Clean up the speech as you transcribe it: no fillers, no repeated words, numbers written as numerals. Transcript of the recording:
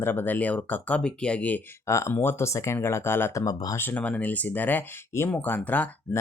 ಸಂದರ್ಭದಲ್ಲಿ ಅವರು ಕಕ್ಕಾಬಿಕ್ಕಿಯಾಗಿ 30 ಸೆಕೆಂಡ್ಗಳ ಕಾಲ ತಮ್ಮ ಭಾಷಣವನ್ನು ನಿಲ್ಲಿಸಿದ್ದಾರೆ. ಈ ಮುಖಾಂತರ.